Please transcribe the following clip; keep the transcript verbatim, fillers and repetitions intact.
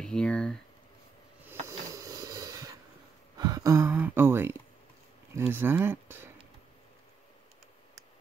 Here. Uh, oh wait. Is that?